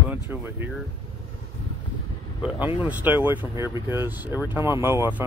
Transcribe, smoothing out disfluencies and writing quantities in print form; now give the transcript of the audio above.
Bunch over here. But I'm going to stay away from here because every time I mow, I find